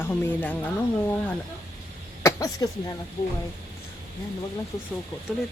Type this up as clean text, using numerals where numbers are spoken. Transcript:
Humina ang ano mo, excuse me, hanap buhay. Yan, wag lang susuko. Tuloy.